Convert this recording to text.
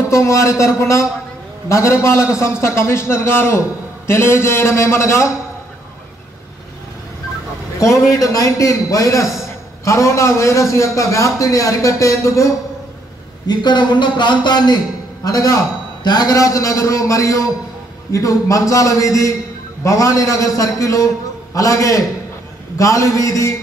ప్రభుత్వం వారి తరపున నగరపాలక సంస్థ కమిషనర్ గారు తెలియజేయడం ఏమనగా, COVID-19 virus, corona virus యొక్క వ్యాప్తిని అరికట్టేందుకు ఇక్కడ ఉన్న ప్రాంతాన్ని అనగా త్యాగరాజ నగరు మరియు ఇటు మంచాల వీధి, భవానీ నగర్ సర్కిల్, అలాగే గాలి వీధి.